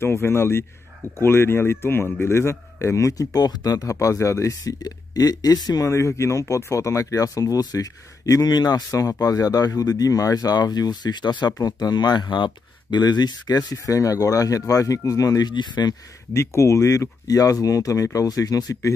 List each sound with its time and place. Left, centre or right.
0.0 s speech: left
3.2 s speech: left
5.9 s speech: left
13.0 s speech: left
16.3 s speech: left